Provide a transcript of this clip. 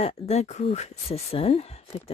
D'un coup, ça sonne. Fait que